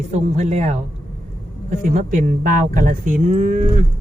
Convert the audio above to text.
ส่งเพิ่นแล้ว เพิ่นสิมาเป็นบ่าวกาฬสินธุ์